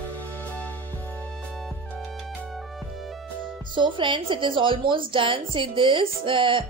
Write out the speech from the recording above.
So friends, it is almost done. See this.